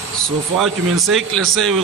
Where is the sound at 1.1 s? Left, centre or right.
Centre.